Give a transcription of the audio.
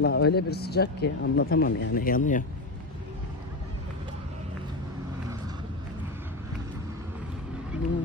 Öyle bir sıcak ki anlatamam yani, yanıyor.